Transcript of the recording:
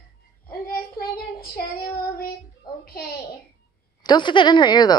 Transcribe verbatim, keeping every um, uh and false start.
And just making sure it will be okay. Don't stick that in her ear, though.